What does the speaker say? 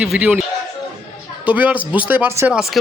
Video. তো viewers, বুঝতেই পারছেন আজকে।